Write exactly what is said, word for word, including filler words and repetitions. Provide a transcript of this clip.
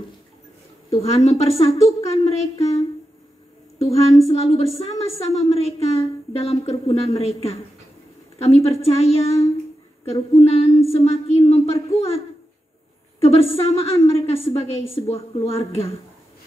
Tuhan mempersatukan mereka. Tuhan selalu bersama-sama mereka dalam kerukunan mereka. Kami percaya kerukunan semakin memperkuat kebersamaan mereka sebagai sebuah keluarga.